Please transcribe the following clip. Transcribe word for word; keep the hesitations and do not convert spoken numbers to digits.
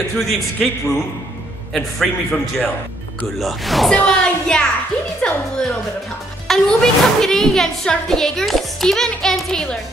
Through the escape room and free me from jail. Good luck. So, uh, yeah, he needs a little bit of help. And we'll be competing against Shark the Jaegers, Steven, and Taylor.